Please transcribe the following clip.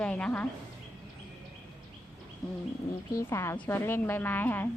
อยๆนะคะ นี่มีพี่สาวชวนเล่นใบไม้ค่ะ